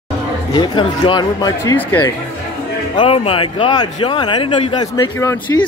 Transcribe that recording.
Here comes John with my cheesecake. Oh my God, John, I didn't know you guys make your own cheesecake.